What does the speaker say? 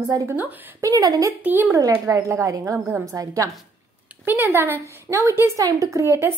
സംസാരിക്കുന്നു. പിന്നീട് അതിന്റെ തീം റിലേറ്റഡ് ആയിട്ടുള്ള കാര്യങ്ങൾ നമുക്ക് സംസാരിക്കാം. പിന്നെ എന്താണ്? Now it is time to create a